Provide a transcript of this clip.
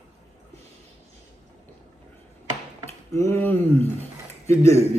Que delícia.